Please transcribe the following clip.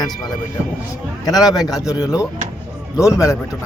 Finance Mela పెట్టాము. Canara bank ఆధ్వర్యంలో loan Mela పెట్టున్నాం.